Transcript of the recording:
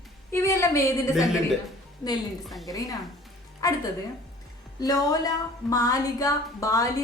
ഇവയെല്ലാം ഏതിന്റെ സങ്കരയിനം? നെല്ലിന്റെ സങ്കരയിനാണ്. അടുത്തത് ലോല, മാലിക, ബാല്യ.